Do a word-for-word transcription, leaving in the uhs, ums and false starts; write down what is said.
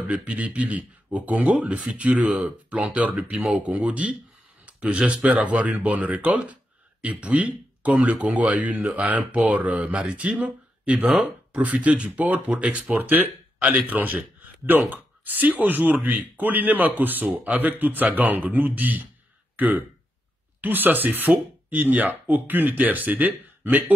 De pili-pili au Congo, le futur planteur de piment au Congo dit que j'espère avoir une bonne récolte. Et puis, comme le Congo a, une, a un port maritime, eh ben, profiter du port pour exporter à l'étranger. Donc, si aujourd'hui, Collinet Makosso, avec toute sa gang, nous dit que tout ça c'est faux, il n'y a aucune terre cédée, mais